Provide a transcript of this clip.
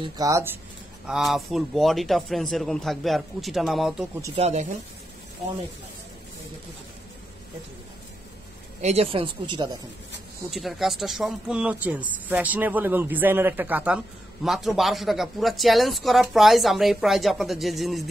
কাজ, ফুল বডিটা ফ্রেন্ডস এরকম থাকবে। আর কুচিটা নামাও তো, কুচিটা দেখেন অনেক নাইস। এই যে ফ্রেন্ডস কুচিটা দেখেন, কুচিটার কাজটা সম্পূর্ণ চেঞ্জ, ফ্যাশনেবল এবং ডিজাইনার একটা কাতান, মাত্র 1200 টাকা। পুরো চ্যালেঞ্জ করা প্রাইস। আমরা এই প্রাইজে আপনাদের যে জিনিস।